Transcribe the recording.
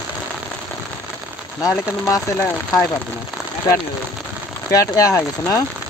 নাহলে কিন্তু মাছ এলে খাই পারবে না। পেট এ হয়ে গেছে না।